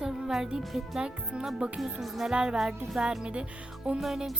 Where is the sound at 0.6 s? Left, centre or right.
Centre.